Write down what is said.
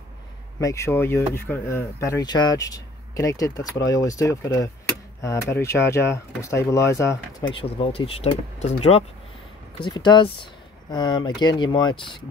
Make sure you've got a battery charged, connected. That's what I always do. I've got a battery charger or stabilizer to make sure the voltage doesn't drop, because if it does, again, you might